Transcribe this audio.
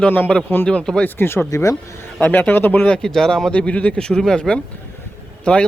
নাম্বারে ফোন দিবেন অথবা স্ক্রিনশট দিবেন। আমি একটা কথা বলে রাখি, যারা আমাদের ভিডিও দেখে শোরুমে আসবেন তারা।